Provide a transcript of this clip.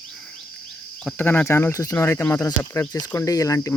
కొత్తగా నా ఛానల్ చూస్తున్నవారైతే మాత్రం సబ్స్క్రైబ్ చేసుకోండి. ఇలాంటి.